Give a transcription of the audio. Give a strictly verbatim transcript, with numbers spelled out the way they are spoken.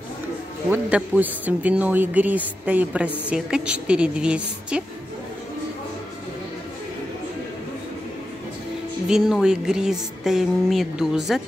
Вот, допустим, вино игристое просекко четыре двести. Вино игристое «Медуза».